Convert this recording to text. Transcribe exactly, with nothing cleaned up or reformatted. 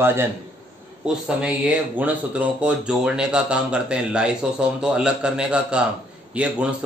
विभाजन, उस समय ये गुणसूत्रों को जोड़ने का काम करते हैं। लाइसोसोम तो अलग करने का काम, ये गुण।